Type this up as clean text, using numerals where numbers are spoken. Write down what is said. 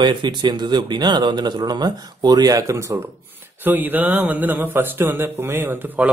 Feet சேர்ந்தது அப்படின்னா அதை வந்து என்ன சொல்றோம், நம்ம ஒரு ஏக்கர்னு சொல்றோம். ஸோ இதெல்லாம் வந்து நம்ம ஃபர்ஸ்ட் வந்து எப்பவுமே வந்து ஃபாலோ.